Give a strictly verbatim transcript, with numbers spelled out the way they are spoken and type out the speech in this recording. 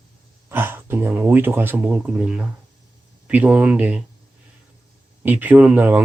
아, 그냥 오이도 가서 먹을 걸 그랬나? 비도 오는데 이 비 오는 날.